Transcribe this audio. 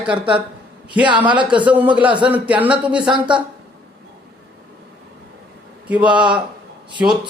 करतात हे आम्हाला कसं उमगलं असं त्यांना तुम्ही सांगता की बा शोध.